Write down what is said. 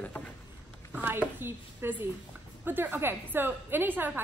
I keep busy. But they're, okay, so any type of